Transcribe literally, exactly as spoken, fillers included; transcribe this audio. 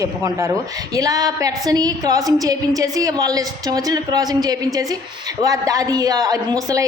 చెప్పుకుంటారు. ఇలా పెట్స్ని క్రాసింగ్ చేయించేసి, వాళ్ళ ఇష్టం వచ్చినట్టు క్రాసింగ్ చేయించేసి, అది ముసలి.